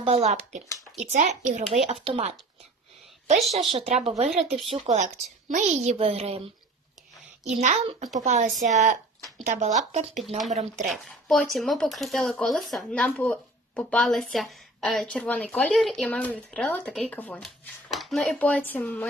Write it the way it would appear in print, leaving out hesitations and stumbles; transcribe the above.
Табалапки. І це ігровий автомат. Пише, що треба виграти всю колекцію. Ми її виграємо. І нам попалася табалапка під номером 3. Потім ми покрутили колесо, нам попалися червоний колір, і ми відкрили такий кавун. Ну і потім ми.